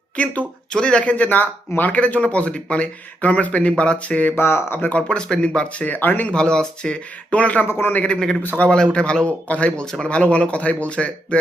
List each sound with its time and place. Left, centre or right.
0.2 s speech: left
1.1 s speech: left
4.4 s speech: left
5.0 s speech: centre
5.8 s speech: left
6.2 s speech: centre
7.3 s speech: left
8.7 s speech: centre
9.8 s speech: centre
10.1 s speech: left